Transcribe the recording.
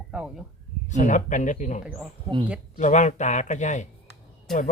เก้าอยู่ สลับกันเด้อพี่น้อง ไปออก67 ระหว่างตากับยายงวด